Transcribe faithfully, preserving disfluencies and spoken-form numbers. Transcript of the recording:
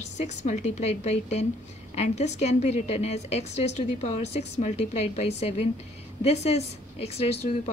six multiplied by ten, and this can be written as x raised to the power six multiplied by seven. This is x raised to the power